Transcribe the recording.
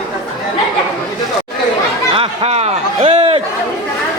আহা, এই।